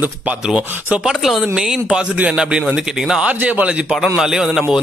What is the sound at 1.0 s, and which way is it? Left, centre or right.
Speech, centre.